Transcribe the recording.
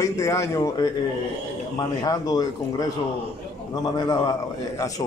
20 años manejando el Congreso de una manera absoluta.